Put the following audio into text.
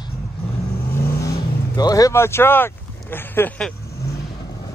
Don't hit my truck.